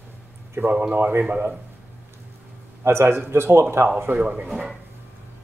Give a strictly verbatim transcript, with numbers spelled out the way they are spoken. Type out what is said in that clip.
You probably won't know what I mean by that. That's, I just hold up a towel, I'll show you what I mean.